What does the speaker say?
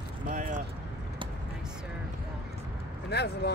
Maya. Nice serve, Bill. And that was a long.